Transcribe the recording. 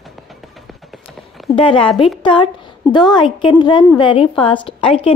The rabbit thought, though I can run very fast, I can